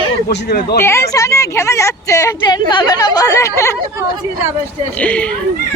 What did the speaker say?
বসিয়ে দেবে। টেনশনে ঘেমে যাচ্ছে, ট্রেন পাবে না বলে। পৌঁছে যাবে স্টেশন।